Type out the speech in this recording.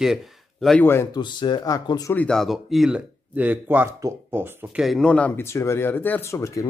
Che la Juventus ha consolidato il quarto posto, ok? Non ha ambizione per arrivare terzo perché